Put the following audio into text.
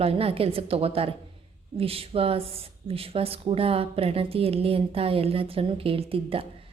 ಕೆಲಸಕ್ಕೆ ತೊಗೋತಾರೆ. ವಿಶ್ವಾಸ್ ಕೂಡ ಪ್ರಣತಿ ಎಲ್ಲಿ ಅಂತ ಎಲ್ಲರ ಹತ್ರನೂ ಕೇಳ್ತಿದ್ದ.